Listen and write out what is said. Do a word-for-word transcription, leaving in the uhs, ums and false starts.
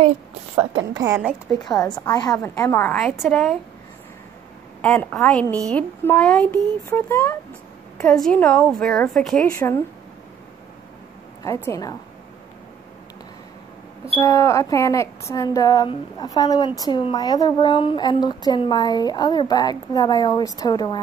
I fucking panicked because I have an M R I today and I need my I D for that. 'Cause, you know, verification. Hi, Tina. So I panicked and um, I finally went to my other room and looked in my other bag that I always tote around.